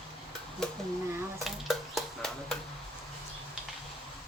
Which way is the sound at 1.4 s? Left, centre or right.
Centre.